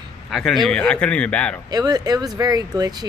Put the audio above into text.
I couldn't even battle. It was very glitchy.